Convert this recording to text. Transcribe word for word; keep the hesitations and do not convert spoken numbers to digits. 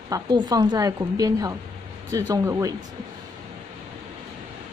把布放在滚边条置中的位置。